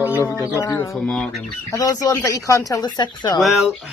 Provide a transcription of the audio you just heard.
They've got beautiful markings. Are those the ones that you can't tell the sex of? Well,